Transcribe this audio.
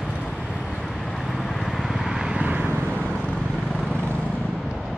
(no speech)